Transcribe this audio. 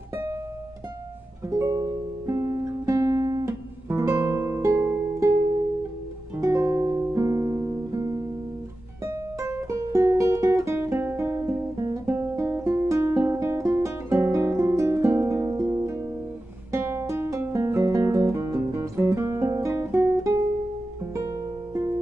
(no speech)